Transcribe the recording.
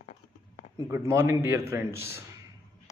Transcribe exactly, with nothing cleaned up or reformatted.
Good morning, dear friends.